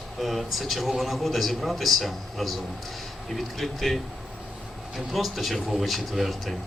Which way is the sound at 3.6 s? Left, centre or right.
Centre.